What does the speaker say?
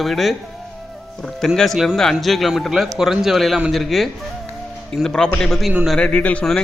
வீடு தென்காசியிலேருந்து 5 கிலோமீட்டரில் குறைஞ்ச விலையில அமைஞ்சிருக்கு. இந்த ப்ராப்பர்ட்டியை பற்றி இன்னும் நிறைய டீட்டெயில்ஸ் சொன்னேன்.